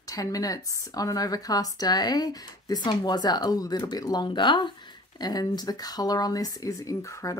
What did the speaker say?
10 minutes on an overcast day. This one was out a little bit longer, and the color on this is incredible.